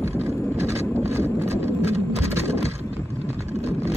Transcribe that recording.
(no speech)